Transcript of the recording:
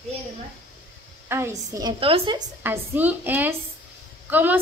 Ay, sí. Entonces, así es como